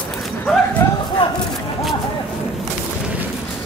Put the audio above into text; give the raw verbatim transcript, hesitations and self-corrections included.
I don't want to die.